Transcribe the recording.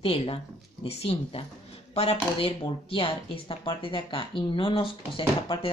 Tela de cinta para poder voltear esta parte de acá y no nos, o sea, esta parte de